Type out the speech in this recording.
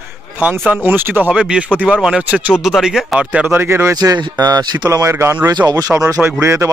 Function অনুষ্ঠিত হবে বৃহস্পতিবার, মানে হচ্ছে 14 তারিখে। আর 13 তারিখে রয়েছে শীতলা মায়ের গান রয়েছে, অবশ্যই আপনারা সবাই ঘুরে যেতে পারেন।